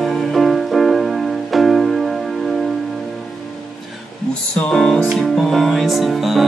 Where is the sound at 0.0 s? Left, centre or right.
Centre.